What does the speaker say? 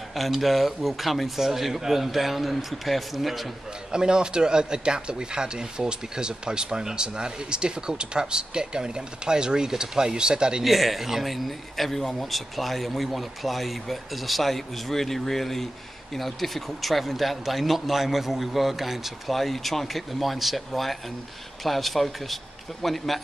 And we'll come in Thursday, but warm down and prepare for the next one. I mean, after a gap that we've had enforced because of postponements and that, it's difficult to perhaps get going again, but the players are eager to play. You said that in your... I mean, everyone wants to play and we want to play, but as I say, it was really, really, difficult travelling down today, not knowing whether we were going to play. You try and keep the mindset right and players focused, but when it matters,